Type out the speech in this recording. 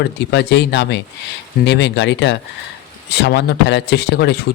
দীপা যেই নেমে গাড়িটা সামান্য ঠেলার চেষ্টা করে।